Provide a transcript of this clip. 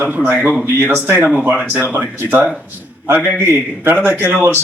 ಅನುಕೂಲ ಆಗಿ ಹೋಗುದು. ಈ ರಸ್ತೆ ನಮಗೆ ಬಹಳ ಚಿರಪರಿಚಿತ. ಹಾಗಾಗಿ ಕಳೆದ ಕೆಲವು ವರ್ಷ.